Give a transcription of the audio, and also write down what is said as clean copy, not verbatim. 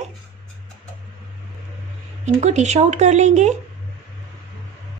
इनको dish out कर लेंगे।